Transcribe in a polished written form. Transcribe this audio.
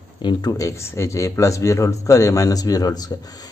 Into x. এই যে এ plus B এর হোল স্কোয়ার, এ মাইনাস বি এর হোল স্কোয়ার।